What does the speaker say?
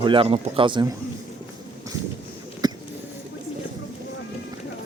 Регулярно показуємо.